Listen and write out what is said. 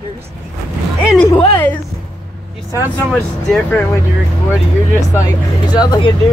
Anyways. You sound so much different when you're recording. You're just like, you sound like a new